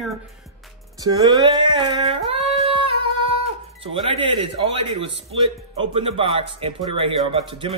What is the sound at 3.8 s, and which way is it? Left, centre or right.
Speech, centre.